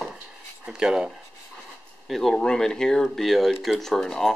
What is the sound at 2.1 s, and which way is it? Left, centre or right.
Speech, centre.